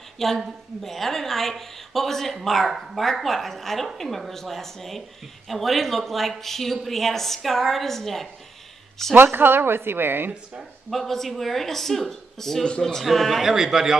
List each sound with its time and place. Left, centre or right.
0.2 s a woman's voice: centre
9.1 s a woman's voice: right
10.9 s a woman's voice: centre
13.4 s a man's voice: centre